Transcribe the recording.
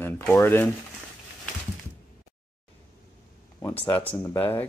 Then pour it in. Once that's in the bag,